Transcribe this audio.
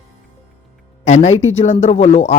NIT Jalandhar ولوں۔